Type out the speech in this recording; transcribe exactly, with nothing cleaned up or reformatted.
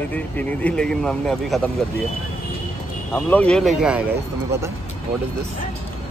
थी पीनी थी, लेकिन हमने अभी ख़त्म कर दिया। हम लोग ये लेके आए गाइस, तुम्हें पता है what is this?